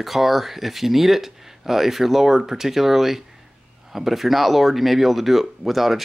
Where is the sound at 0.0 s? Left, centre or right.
Centre.